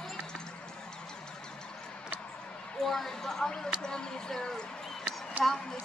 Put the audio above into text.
Or the other families that are down the